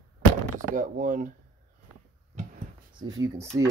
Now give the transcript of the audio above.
Just got one. See if you can see